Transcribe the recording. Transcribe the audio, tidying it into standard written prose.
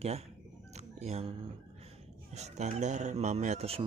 Ya, yang standar mame atau.